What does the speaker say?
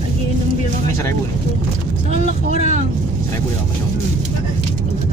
Lagi nunggu. Ini 1.000 nih. Salah orang. 1.000 ya, Mas.